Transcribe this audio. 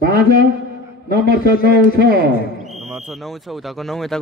5 number छ 9-6। Number छ 9-6, उताको 9 यताको।